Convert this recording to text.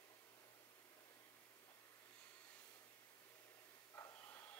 (no speech)